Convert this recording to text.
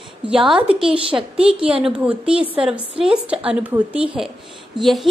याद की शक्ति की अनुभूति सर्वश्रेष्ठ अनुभूति है। यही।